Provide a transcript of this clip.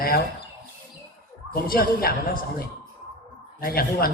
แล้ว ผมเชื่อทุกอย่างมันต้องสำเร็จ นะอย่างทุกวัน